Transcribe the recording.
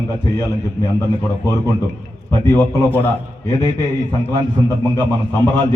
చేయాలని చెప్పి మీ అందరినీ కూడా కోరుకుంటూ, ప్రతి ఒక్కరు కూడా ఏదైతే ఈ సంక్రాంతి సందర్భంగా మనం సంబరాలు.